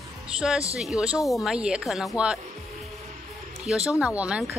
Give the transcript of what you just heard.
说是有时候我们也可能会，有时候呢，我们可。